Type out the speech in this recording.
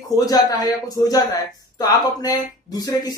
खो जाता है या कुछ हो जाता है तो आप अपने दूसरे किसी